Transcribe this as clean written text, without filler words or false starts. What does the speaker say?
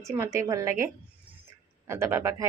ମୋତେ ଭଲ ଲାଗେ। ଆଉ ତା ବାବା ଖାଇ।